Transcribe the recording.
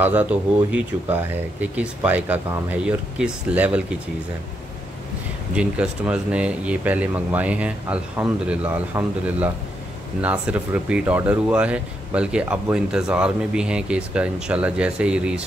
अंदाज़ा तो हो ही चुका है कि किस पाए का काम है ये और किस लेवल की चीज़ है। जिन कस्टमर्स ने ये पहले मंगवाए हैं, अल्हम्दुलिल्लाह अल्हम्दुलिल्लाह ना सिर्फ रिपीट ऑर्डर हुआ है बल्कि अब वो इंतज़ार में भी हैं कि इसका इंशाल्लाह जैसे ही।